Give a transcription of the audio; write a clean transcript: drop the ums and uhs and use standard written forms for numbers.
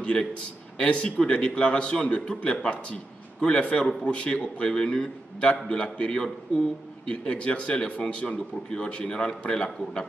Directe, ainsi que des déclarations de toutes les parties, que les faits reprochés aux prévenus datent de la période où il exerçait les fonctions de procureur général près la Cour d'appel.